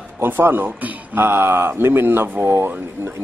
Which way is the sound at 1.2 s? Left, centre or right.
Right.